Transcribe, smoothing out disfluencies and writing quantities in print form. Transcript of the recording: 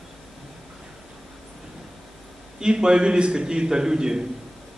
И появились какие-то люди.